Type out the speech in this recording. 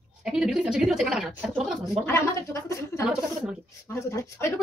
এক মিনিট বিরতি দিচ্ছি, বিরতি হচ্ছে, আরে আমার চোখ কাজ করতেছে, আমার চোখ কাজ করতেছে না।